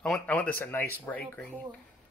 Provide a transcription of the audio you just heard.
I want this a nice bright green. Pool.